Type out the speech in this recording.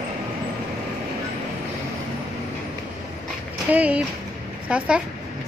Hey, sasa.